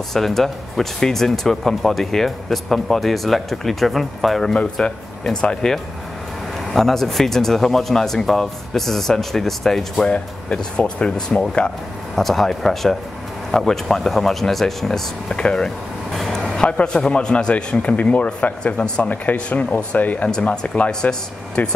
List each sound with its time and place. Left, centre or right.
0.1 s speech: centre
6.7 s speech: centre
10.0 s speech: left
12.2 s speech: centre
15.3 s a sound: centre
16.6 s speech: left
18.8 s speech: centre
19.3 s speech: left